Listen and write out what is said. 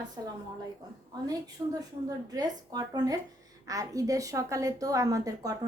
আসসালামু আলাইকুম। অনেক সুন্দর সুন্দর ড্রেস কটনের, আর ঈদের সকালে তো আমাদের কটন।